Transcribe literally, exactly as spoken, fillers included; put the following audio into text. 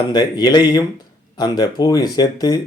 அந்த இலையையும் அந்த பூவையும் சேர்த்து.